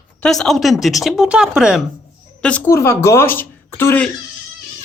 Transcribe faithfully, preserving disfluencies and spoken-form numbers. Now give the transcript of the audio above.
To jest autentycznie butaprem. To jest kurwa gość, który.